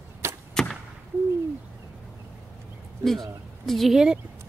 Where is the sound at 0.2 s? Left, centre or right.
Right.